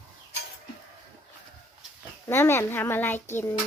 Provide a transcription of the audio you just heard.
น้าแหม่มทำอะไรกิน